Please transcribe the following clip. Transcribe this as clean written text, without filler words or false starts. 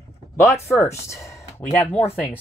But first, we have more things.